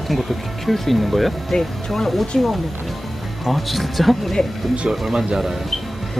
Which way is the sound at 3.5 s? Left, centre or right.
Centre.